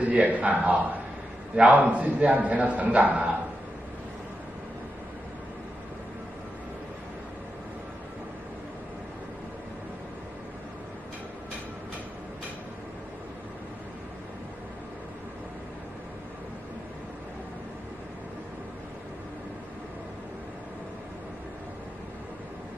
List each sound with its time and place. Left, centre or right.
0.0 s a man's voice: centre